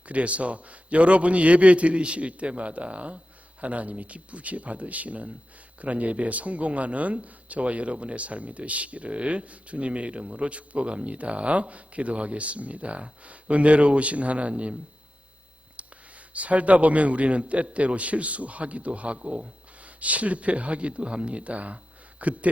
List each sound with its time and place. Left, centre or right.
0.1 s speech: right
16.3 s speech: right